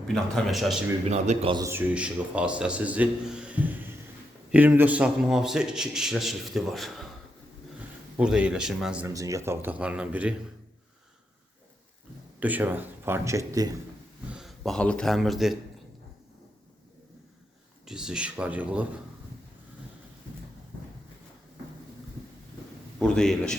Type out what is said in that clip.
Bina tam yaşayışlı bir binadır. Qazı, suyu, işığı fasiləsizdir. 24 saat mühafizə, 2 işlək lifti var. Burada yerləşir mənzilimizin yataq otaqlarından biri. Döşəmə parketdir. Bahalı təmirdir. Gizli işıqlar yığılıb. Burada yerləşir.